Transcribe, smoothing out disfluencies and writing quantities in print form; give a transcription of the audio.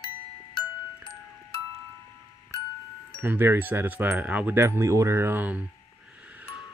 I'm very satisfied. I would definitely order.